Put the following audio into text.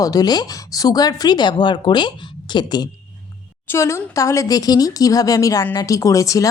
বদলে sugar free ব্যবহার করে খেতে। চলুন তাহলে দেখে নিই কীভাবে আমি রান্নাটি করেছিলাম।